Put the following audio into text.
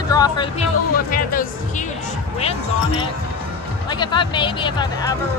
Draw for the people who have had those huge wins on it. Like if I've ever